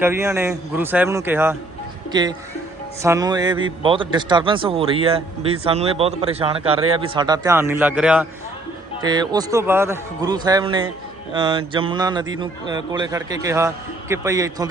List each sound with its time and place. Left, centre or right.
0.0 s a man's voice: centre